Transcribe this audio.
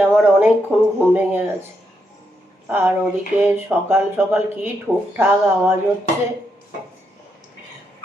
আমার অনেকক্ষণ ঘুম ভেঙে গেছে। আর ওদিকে সকাল সকাল কি ঠুকঠাক আওয়াজ হচ্ছে।